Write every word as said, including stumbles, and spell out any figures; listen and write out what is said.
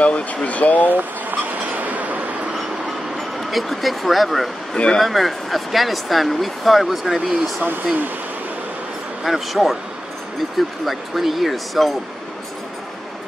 It's resolved. It could take forever. Yeah. Remember, Afghanistan, we thought it was gonna be something kind of short, and it took like twenty years. So.